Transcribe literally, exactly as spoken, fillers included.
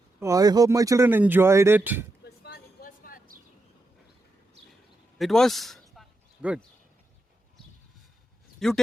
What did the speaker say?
I hope my children enjoyed it. It was fun. It was fun. It was good. You.